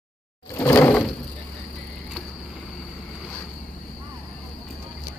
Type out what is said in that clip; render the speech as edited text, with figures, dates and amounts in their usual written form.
(no speech)